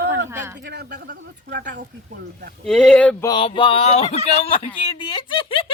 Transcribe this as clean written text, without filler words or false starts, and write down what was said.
দেখো দেখো, ছোড়াটাকে কি করলো দেখো। এ বাবা, ওকে মাখিয়ে দিয়েছে।